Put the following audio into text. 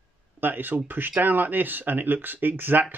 That is all pushed down like this, and it looks exactly